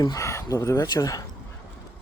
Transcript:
Добрий вечір.